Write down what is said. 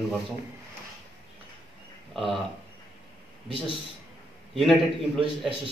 गर्छौँ। विशेष United employees.